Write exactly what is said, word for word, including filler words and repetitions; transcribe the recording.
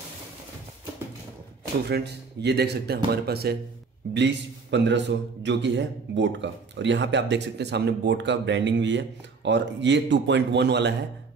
तो फ्रेंड्स ये देख सकते हैं हमारे पास है ब्लीच पंद्रह सौ जो कि है बोट का, और यहाँ पे आप देख सकते हैं सामने बोट का ब्रांडिंग भी है और ये two point one वाला है।